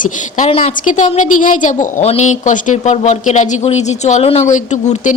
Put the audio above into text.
কারণ আজকে তো আমরা দীঘায় যাব। অনেক কষ্টের পর বরকে রাজি করিয়েছি, চলো না গো একটু ঘুরতে।